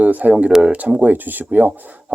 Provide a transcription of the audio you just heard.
사용기를 참고해 주시고요.